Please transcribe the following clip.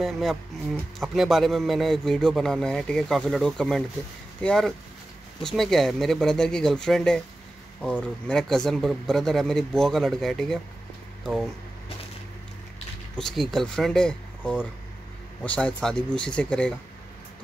मैं अपने बारे में मैंने एक वीडियो बनाना है, ठीक है। काफ़ी लड़कों के कमेंट थे, तो यार उसमें क्या है, मेरे ब्रदर की गर्लफ्रेंड है और मेरा कज़न ब्रदर है, मेरी बुआ का लड़का है, ठीक है। तो उसकी गर्लफ्रेंड है और वो शायद शादी भी उसी से करेगा।